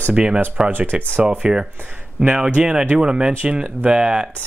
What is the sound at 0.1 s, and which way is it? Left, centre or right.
Speech, centre.